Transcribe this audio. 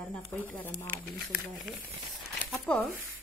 நான் போயிட்டு வரேம்மா அப்படின்னு சொல்கிறாரு. அப்போ